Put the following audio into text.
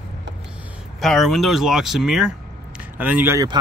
Power windows, locks and mirror. And then you got your power.